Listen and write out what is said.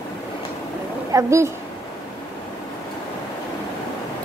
अभी।